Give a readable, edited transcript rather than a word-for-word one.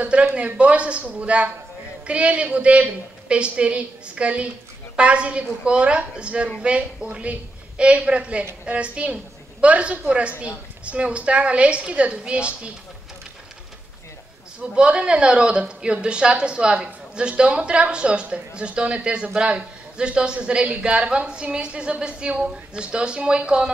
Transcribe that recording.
Да тръгне в бой със свобода. Криели го дебри, пещери, скали, пазили го хора, зверове, орли. Ех, братле, расти ми, бързо порасти, смелостта на Левски да добиеш ти. Свободен е народът и от душа те слави. Защо му трябваш още? Защо не те забрави? Защо съзрели гарван си мисли за безсило? Защо си му икона?